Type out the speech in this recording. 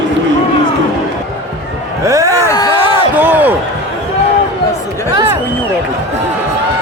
Ей, ззаду! Суддя якусь хуйню робить.